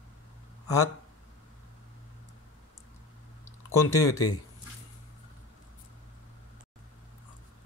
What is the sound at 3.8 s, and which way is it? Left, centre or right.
Speech, left.